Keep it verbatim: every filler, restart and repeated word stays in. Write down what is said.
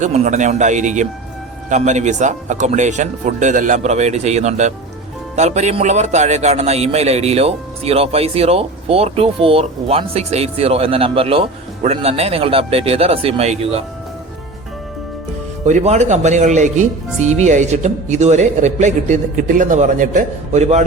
മുൻഗണന ഉണ്ടായിരിക്കും. Company visa, accommodation, food ഇതെല്ലാം പ്രൊവൈഡ് ചെയ്യുന്നുണ്ട്. താല്പര്യമുള്ളവർ താഴെ കാണുന്ന email I ഡിയിലോ zero five zero four two four one six eight zero എന്ന നമ്പറിലോ ഉടൻ തന്നെ നിങ്ങളുടെ അപ്ഡേറ്റ് ചെയ്ത റെസ്യൂം അയക്കുക. ഒരുപാട് കമ്പനികളിലേക്ക് സി വി അയച്ചിട്ടും ഇതുവരെ റിപ്ലൈ കിട്ടി കിട്ടില്ലെന്ന് പറഞ്ഞിട്ട് ഒരുപാട്.